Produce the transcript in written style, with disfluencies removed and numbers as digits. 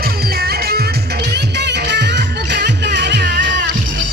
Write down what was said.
ఉన్నారా? నీకై కాపు కాస్తారా?